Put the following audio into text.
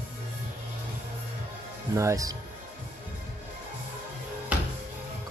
Nice.